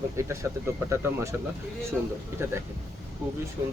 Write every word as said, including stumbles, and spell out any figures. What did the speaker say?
এবং এটার সাথে দোপাট্টাটা মাশাআল্লাহ সুন্দর। এটা দেখেন, খুবই সুন্দর।